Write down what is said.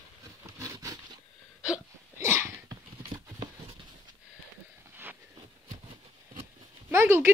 Mangle, get.